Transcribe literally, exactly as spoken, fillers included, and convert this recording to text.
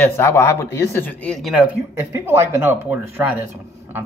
Yes, I, I would. This is, you know, if you if people like vanilla porters, try this one. I'm